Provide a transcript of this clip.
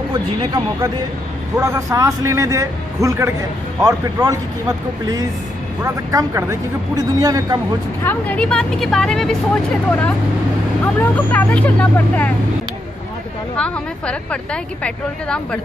को जीने का मौका दे, थोड़ा सा सांस लेने दे खुल करके, और पेट्रोल की कीमत को प्लीज़ थोड़ा सा कम कर दे, क्योंकि पूरी दुनिया में कम हो चुकी है। हम गरीब आदमी के बारे में भी सोच ले थोड़ा, हम लोगों को पैदल चलना पड़ता है। हाँ, हमें फ़र्क पड़ता है कि पेट्रोल के दाम बढ़ते।